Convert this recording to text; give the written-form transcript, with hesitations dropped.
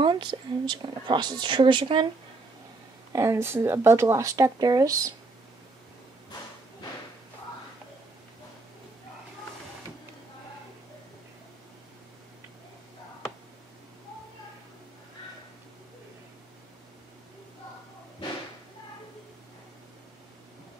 And I'm just going to process the triggers again. And this is about the last step there is.